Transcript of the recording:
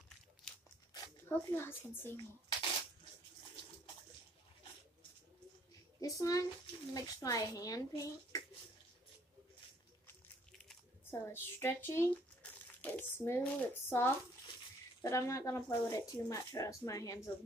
Hope you guys can see me. This one makes my hand pink. So it's stretchy, it's smooth, it's soft, but I'm not gonna play with it too much or else my hands will